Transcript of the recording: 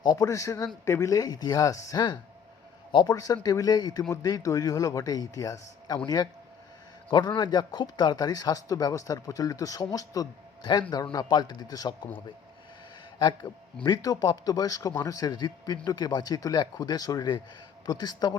Operation টেবিলে ইতিহাস। হ্যাঁ, অপারেশন টেবিলে ইতিমধ্যেই তৈরি হলো বটে ইতিহাস। এমনই এক ঘটনা যা খুব তাড়াতাড়ি স্বাস্থ্য ব্যবস্থার প্রচলিত সমস্ত ধ্যান ধারণা পাল্টে দিতে সক্ষম হবে। এক মৃত প্রাপ্তবয়স্ক মানুষের হৃৎপিণ্ডকে বাঁচিয়ে তুলে এক খুদের শরীরে প্রতিস্থাপন।